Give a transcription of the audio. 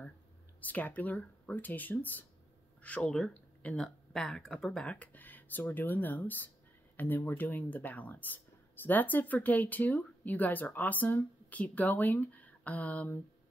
Scapular rotations, shoulder in the back, upper back. So we're doing those, and then we're doing the balance. So that's it for day 2. You guys are awesome. Keep going.